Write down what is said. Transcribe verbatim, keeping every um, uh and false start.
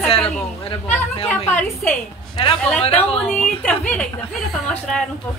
Era bom, era bom. Ela não quer aparecer. Ela é Era bom, era tão bom. Bonita. Vira, Isa, vira pra mostrar ela um pouco.